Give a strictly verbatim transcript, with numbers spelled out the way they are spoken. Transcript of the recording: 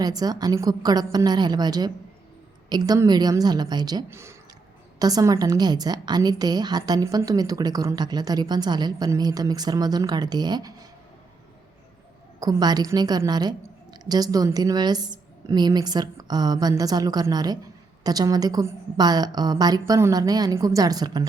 करायचं आणि खूप कडक पण नाही राहिलं पाहिजे, एकदम मीडियम झालं पाहिजे तसं मटण घ्यायचं आहे. आणि ते हाताने पण तुम्ही तुकडे करून टाकलं तरी पण चालेल, पण मी इथं मिक्सरमधून काढते आहे. खूप बारीक नाही करणार आहे, जस्ट दोन तीन वेळेस मी मिक्सर बंद चालू करणार आहे. त्याच्यामध्ये खूप बा बारीक पण होणार नाही आणि खूप जाडसर पण.